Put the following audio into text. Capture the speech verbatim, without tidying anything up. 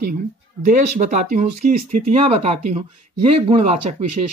हूँ, देश बताती हूँ, उसकी स्थितियां बताती हूँ, ये गुणवाचक विशेषण।